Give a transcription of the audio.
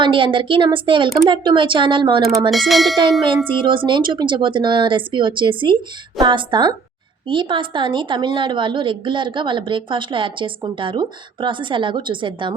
అండి, అందరికీ నమస్తే. Welcome back to my channel Mounamma Manasu entertainments. ఈ రోజు నేను చూపించబోతున్న రెసిపీ వచ్చేసి పాస్తా. ఈ పాస్తాని తమిళనాడు వాళ్ళు రెగ్యులర్గా వాళ్ళ బ్రేక్ఫాస్ట్లో యాడ్ చేసుకుంటారు. ప్రాసెస్ ఎలాగో చూసేద్దాము.